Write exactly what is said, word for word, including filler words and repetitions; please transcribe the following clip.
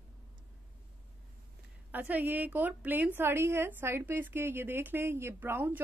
अच्छा, ये एक और प्लेन साड़ी है, साइड पे इसके ये देख लें, ये ब्राउन।